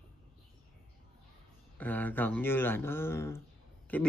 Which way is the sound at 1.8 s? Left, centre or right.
Centre.